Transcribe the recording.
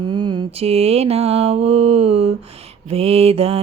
వేదన.